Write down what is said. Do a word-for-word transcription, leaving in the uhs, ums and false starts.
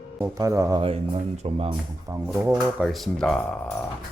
바다에 있는 조망방으로 가겠습니다.